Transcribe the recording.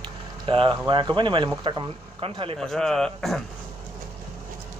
र उहाँको पनि मैले मुक्त कण्ठले र।